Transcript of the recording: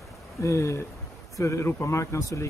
För Europamarknaden så ligger